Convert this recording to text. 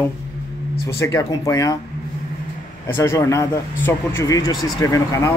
Se você quer acompanhar essa jornada, só curte o vídeo, se inscrever no canal.